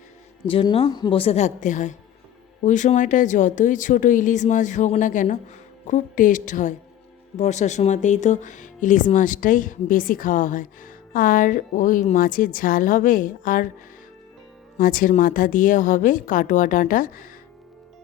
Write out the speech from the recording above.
জন্য বসে থাকতে হয়। ওই সময়টা যতই ছোটো ইলিশ মাছ হোক না কেন খুব টেস্ট হয়। বর্ষার সময়তেই তো ইলিশ মাছটাই বেশি খাওয়া হয়। আর ওই মাছের ঝাল হবে আর মাছের মাথা দিয়ে হবে কাটোয়া ডাঁটা।